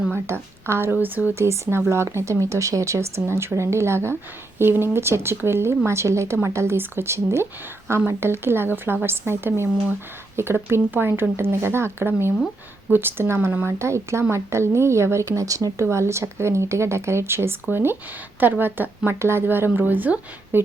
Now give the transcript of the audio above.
అనమాట. ఆ రోజు తీసిన వ్లాగ్ని అయితే మీతో షేర్ చేస్తున్నాను చూడండి. ఇలాగా ఈవినింగ్ చర్చికి వెళ్ళి మా చెల్లి అయితే మట్టలు తీసుకొచ్చింది. ఆ మట్టలకి ఇలాగ ఫ్లవర్స్ని అయితే మేము ఇక్కడ పిన్ పాయింట్ ఉంటుంది కదా, అక్కడ మేము గుచ్చుతున్నాం అనమాట. ఇట్లా మట్టల్ని ఎవరికి నచ్చినట్టు వాళ్ళు చక్కగా నీట్గా డెకరేట్ చేసుకొని తర్వాత మట్టల ఆదివారం రోజు.